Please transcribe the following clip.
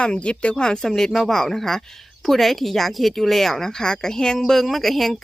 หยิบแต่ความสำเร็จมาเว้านะคะ ผู้ใดที่อยากเฮ็ดอยู่แล้วนะคะก็แฮ่งเบิ่งมันก็แฮ่ง